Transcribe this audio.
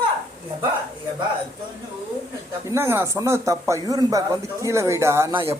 என்னங்க நான் சொன்னது தப்பா? யூரின் பேக் வந்து கீழே வைடா. நான்.